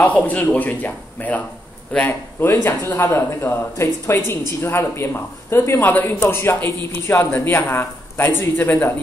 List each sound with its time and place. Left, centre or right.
0.0 s a man's voice: centre
2.5 s speech: left